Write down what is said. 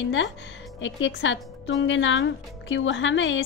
හින්දා එක් එක් සත්තුන්ගේ නම් කිව්වහම ඒ.